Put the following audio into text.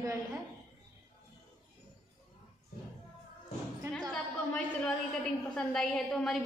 Belt है। Friends, आपको हमारी सलवार की कटिंग पसंद आई है तो हमारी।